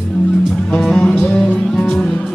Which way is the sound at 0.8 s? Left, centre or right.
Centre.